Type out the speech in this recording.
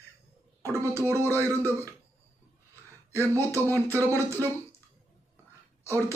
குடும்பத்தில் ஒருவராக இருந்தவர். என் மூத்த மகன் திருமணத்திலும் அவர்.